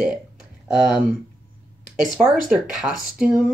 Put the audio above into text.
As far as their costumes,